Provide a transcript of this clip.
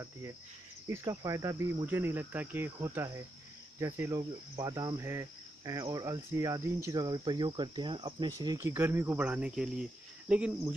जाती है। इसका फ़ायदा भी मुझे नहीं लगता कि होता है। जैसे लोग बादाम है और अलसी आदि इन चीज़ों का भी प्रयोग करते हैं अपने शरीर की गर्मी को बढ़ाने के लिए, लेकिन मुझे।